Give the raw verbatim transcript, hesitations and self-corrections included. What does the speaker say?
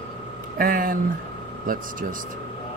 And let's just